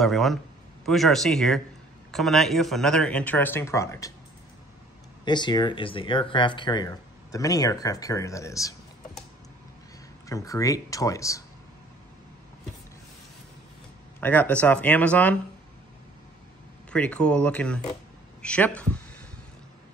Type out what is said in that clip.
Everyone, BougeRC here, coming at you with another interesting product. This here is the aircraft carrier, the mini aircraft carrier that is, from Create Toys. I got this off Amazon. Pretty cool looking ship.